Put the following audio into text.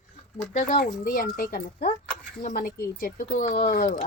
ముద్దగా ఉంది అంటే కనుక మనకి చెట్టుకు.